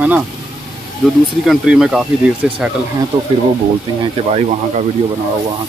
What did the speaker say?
है ना, जो दूसरी कंट्री में काफ़ी देर से सेटल हैं, तो फिर वो बोलते हैं कि भाई वहाँ का वीडियो बनाओ, वहाँ।